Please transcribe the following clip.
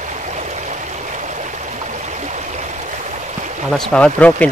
Panas banget bro.